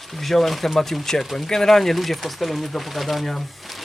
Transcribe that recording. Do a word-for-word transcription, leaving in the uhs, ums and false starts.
Wziąłem temat i uciekłem. Generalnie ludzie w hostelu nie do pogadania.